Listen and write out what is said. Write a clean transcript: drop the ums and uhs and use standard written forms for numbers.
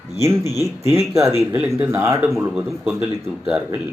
இந்தியை திணிக்காதீர்கள் என்று நாடு முழுவதும் கொந்தளித்து விட்டார்கள்.